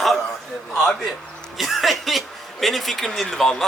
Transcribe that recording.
Abi. Benim fikrim değildi vallahi.